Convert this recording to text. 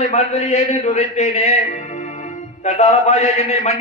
மறுதலியேன் என்று உரைத்தேனே. சண்டாளபாய என்னை.